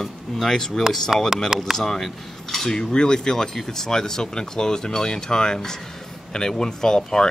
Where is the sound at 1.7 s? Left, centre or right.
Centre.